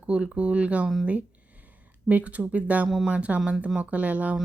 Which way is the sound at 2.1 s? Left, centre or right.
Right.